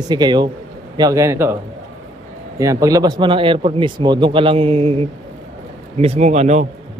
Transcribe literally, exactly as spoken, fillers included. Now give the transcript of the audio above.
Kayo. Kaya ganito. Oh. Yan, paglabas mo ng airport mismo, doon ka lang mismo ano,